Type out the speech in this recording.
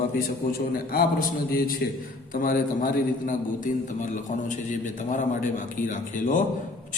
આપી શકો છો. અને આ પ્રશ્ન જે છે તમારે તમારી રીતના ગોતીને તમારે લખવાનો છે, જે મેં તમારા માટે બાકી રાખેલો.